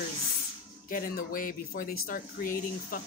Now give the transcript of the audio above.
Get in the way before they start creating fucking.